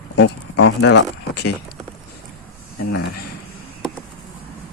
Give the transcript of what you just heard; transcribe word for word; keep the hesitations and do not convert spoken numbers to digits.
โอ้อ๋อได้ละ โอเค แน่นหนา